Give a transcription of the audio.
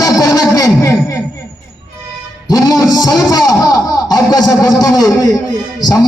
ಕೊಡ್ಬೇಕು ನೀನು. ಇನ್ನು ಸ್ವಲ್ಪ ಅವಕಾಶ ಕೊಡ್ತೀವಿ.